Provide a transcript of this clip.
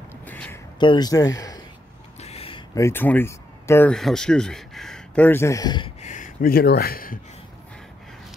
Thursday, May 23rd, oh, excuse me, Thursday, let me get it right.